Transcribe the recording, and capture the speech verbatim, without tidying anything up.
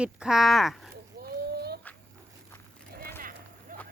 ดค่ะ